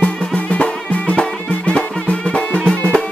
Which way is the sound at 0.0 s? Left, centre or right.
Centre.